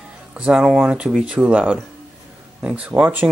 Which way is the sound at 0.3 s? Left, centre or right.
Centre.